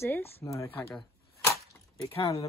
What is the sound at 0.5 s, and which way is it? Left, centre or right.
Cap gun, centre.